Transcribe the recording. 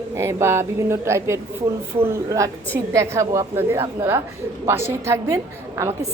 বা বিভিন্ন টাইপের ফুল ফুল রাখছি, দেখাবো আপনাদের। আপনারা পাশেই থাকবেন, আমাকে।